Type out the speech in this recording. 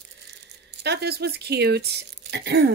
Thought this was cute.